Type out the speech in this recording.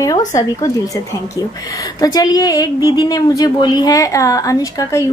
हो, सभी को दिल से thank you. तो चलिए, एक दीदी ने मुझे बोली है अनुष्का का।